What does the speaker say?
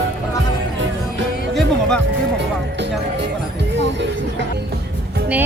Huwag kayo bumaba, huwag kayo bumaba. Kunyari, pa natin.